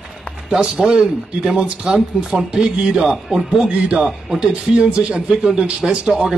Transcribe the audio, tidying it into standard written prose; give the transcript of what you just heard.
Das wollen die Demonstranten von Pegida und Bogida und den vielen sich entwickelnden Schwesterorganisationen.